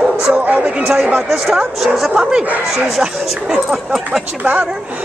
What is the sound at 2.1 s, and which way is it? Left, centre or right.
Speech, centre.